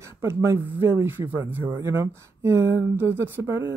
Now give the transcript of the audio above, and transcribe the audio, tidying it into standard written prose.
But my very few friends who are, you know, and that's about it.